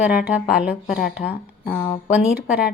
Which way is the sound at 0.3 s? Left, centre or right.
Centre.